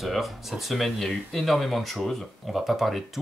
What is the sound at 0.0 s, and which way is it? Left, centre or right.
Speech, centre.